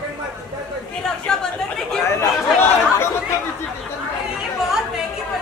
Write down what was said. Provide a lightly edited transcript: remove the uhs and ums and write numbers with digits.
ये रक्षाबंधन में गिफ्ट नहीं चाहिए, ये बहुत महंगी।